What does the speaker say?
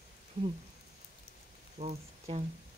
モンスちゃん。